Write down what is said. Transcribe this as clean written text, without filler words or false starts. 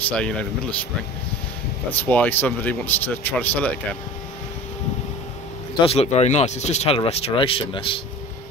Say, you know, the middle of spring. That's why somebody wants to try to sell it again. It does look very nice. It's just had a restoration, this.